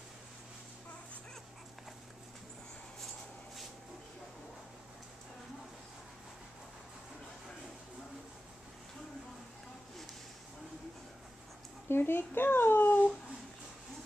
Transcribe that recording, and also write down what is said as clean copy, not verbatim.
Here they go.